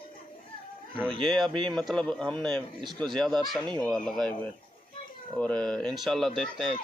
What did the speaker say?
तो ये अभी मतलब हमने इसको ज़्यादा अरसा नहीं हुआ लगाए हुए, और इंशाल्लाह देखते हैं।